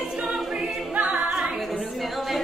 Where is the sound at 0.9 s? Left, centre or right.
Right.